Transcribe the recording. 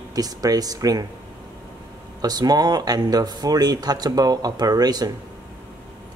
Display screen. A small and fully touchable operation.